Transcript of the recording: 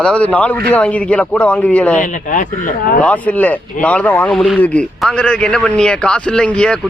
அதாவது 4 குட்டி தான் வாங்கியிருக்கீங்களா? கூட வாங்குவீங்களே? இல்லை, காசு இல்லை. காசு இல்லை, 4 தான் வாங்க முடிஞ்சிருக்கு. வாங்குறதுக்கு என்ன பண்ணிய? காசு இல்லை இங்கேயே.